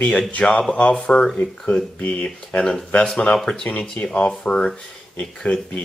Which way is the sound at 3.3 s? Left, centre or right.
Left.